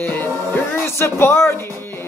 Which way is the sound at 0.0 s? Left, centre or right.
Left.